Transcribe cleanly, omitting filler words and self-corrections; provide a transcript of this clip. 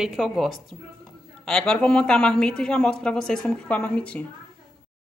Que eu gosto. Aí agora eu vou montar a marmita e já mostro pra vocês como que ficou a marmitinha.